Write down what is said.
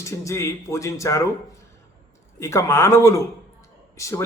ప్రతిష్ఠించి పూజించారు. ఇక మానవులు.